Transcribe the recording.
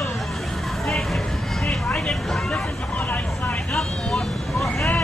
Hey, I didn't. This isn't what I signed up for. Well, hey.